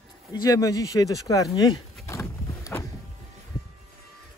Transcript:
Idziemy dzisiaj do szklarni.